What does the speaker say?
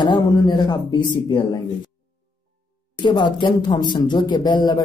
नाम उन्होंने रखा BCPL language. इसके बाद केन थॉम्पसन जो कि बेल।